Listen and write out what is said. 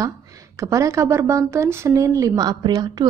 Kepada Kabar Banten Senin 5 April.